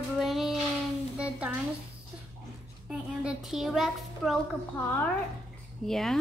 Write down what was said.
When the dinosaur and the T-Rex broke apart. Yeah.